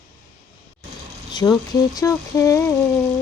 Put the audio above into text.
চোখে চোখে।